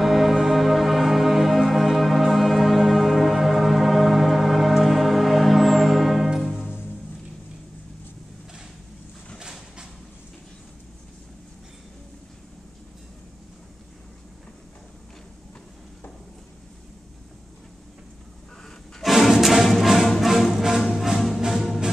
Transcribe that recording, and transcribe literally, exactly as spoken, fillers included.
(no speech)